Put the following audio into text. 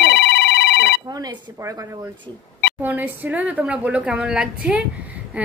Phone এসছে, পরে কথা বলছি। ফোন এসেছিলো, তো তোমরা বলো কেমন লাগছে।